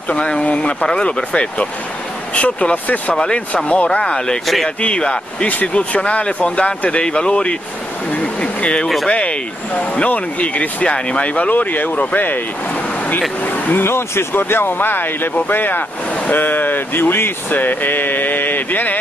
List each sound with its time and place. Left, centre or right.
0.1 s speech: left
2.3 s speech: left
3.2 s speech: left
5.5 s speech: left
8.4 s a sound: left
9.1 s speech: left
13.4 s speech: left
13.8 s speech: left